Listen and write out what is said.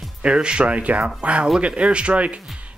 Airstrike out. Wow, look at Airstrike.